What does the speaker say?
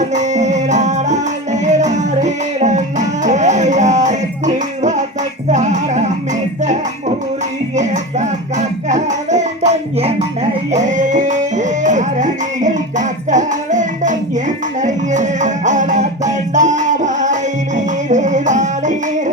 காக்க வேண்டும் என்னையே, தரணியில் காக்க வேண்டும் என்னையே. தண்டாமரை மீது தானே.